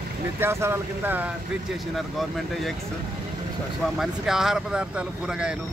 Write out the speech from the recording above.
నిత్యావసరాల కింద ట్రీట్ చేసినారు గవర్నమెంట్. ఎగ్స్, మనిషికి ఆహార పదార్థాలు, కూరగాయలు.